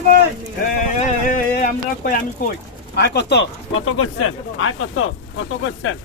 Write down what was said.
আমরা কই, আমি কই? আয় কত কত করছেন? আয় কত কত করছেন?